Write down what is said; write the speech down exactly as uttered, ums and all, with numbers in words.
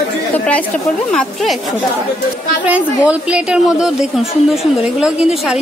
তো প্রাইসটা পড়বে মাত্র একশো টাকা। ফ্রেন্ডস, গোল্ড প্লেটের মধ্যেও দেখুন সুন্দর সুন্দর, এগুলোও কিন্তু শাড়ি।